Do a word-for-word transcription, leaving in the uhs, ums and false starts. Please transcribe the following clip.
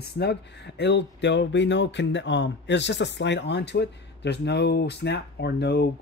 Snug. It'll there'll be no con um. It's just a slide onto it. There's no snap or no.